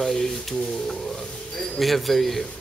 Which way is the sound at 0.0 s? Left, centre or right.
Centre.